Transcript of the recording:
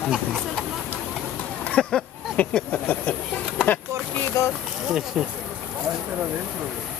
Por aquí dos.